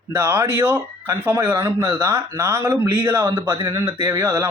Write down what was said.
இந்த ஆடியோ கன்ஃபார்மாக இவர் அனுப்புனது தான். நாங்களும் லீகலாக வந்து பார்த்தீங்கன்னா என்னென்ன தேவையோ அதெல்லாம்.